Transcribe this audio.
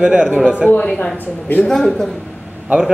വില അറിഞ്ഞൂടെ സർ? അവർ കാണിച്ചു. പിന്നെന്താ അവർക്കറിയാം. അവർക്ക്.